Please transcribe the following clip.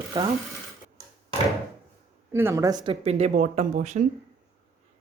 വെക്കാം. ഇനി നമ്മുടെ സ്ട്രിപ്പിന്റെ ബോട്ടം പോർഷൻ.